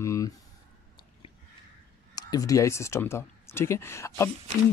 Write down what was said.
FDI system था, ठीक है। अब इन